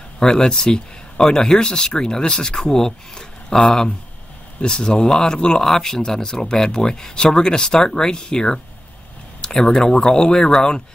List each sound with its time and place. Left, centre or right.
0.2 s speech: centre